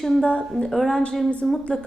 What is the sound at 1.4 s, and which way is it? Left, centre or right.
Speech, centre.